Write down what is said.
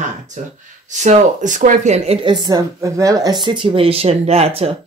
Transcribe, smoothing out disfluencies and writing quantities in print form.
So, Scorpion, it is a situation that